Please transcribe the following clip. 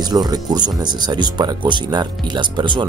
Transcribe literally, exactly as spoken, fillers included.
Los recursos necesarios para cocinar y las personas.